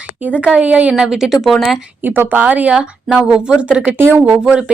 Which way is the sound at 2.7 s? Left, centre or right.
Centre.